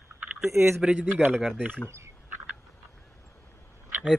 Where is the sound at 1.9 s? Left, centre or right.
Right.